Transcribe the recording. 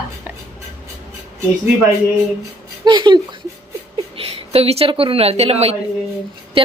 केसरी पाहिजे. तो विचार करून राहिला, त्याला माहित पाहिजे.